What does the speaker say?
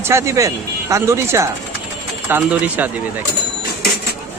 চা দিবেন? তান্দুরি চা, তান্দুরি চা দিবে দেখেন।